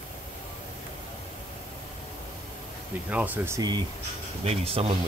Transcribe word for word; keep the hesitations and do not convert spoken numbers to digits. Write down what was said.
You can also see that maybe someone